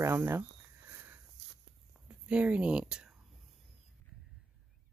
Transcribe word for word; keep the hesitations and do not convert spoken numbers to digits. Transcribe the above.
Around now. Very neat.